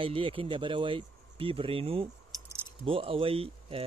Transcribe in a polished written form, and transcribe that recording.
لەکەین لەبەرەوەی بیبڕین و بۆ ئەوەی.